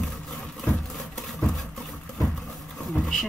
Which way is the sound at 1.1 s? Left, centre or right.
Centre.